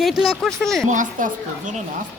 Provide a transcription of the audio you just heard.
Gate lock করছিলে? আস্তে আস্তে, জোরে না, আস্তে।